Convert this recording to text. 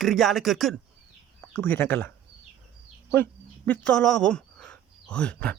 กิริยาอะไรเกิดขึ้น คือบ่เห็นหยังกันล่ะ เฮ้ย มิดซอรอครับผม เฮ้ย นั่น